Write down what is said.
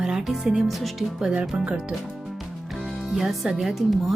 मराठी सिनेसृष्टीत पदार्पण करतोय. या सगळ्यातील.